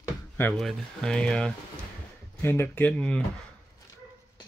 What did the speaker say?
I would. I end up getting